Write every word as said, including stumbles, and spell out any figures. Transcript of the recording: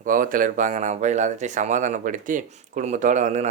கோவத்தில் இருப்பாங்க. நான் போய் எல்லாத்தையும் சமாதானப்படுத்தி குடும்பத்தோடு வந்து.